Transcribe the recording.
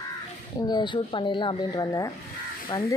இங்கே ஷூட் பண்ணிடலாம் அப்படின்ட்டு வந்தேன். வந்து.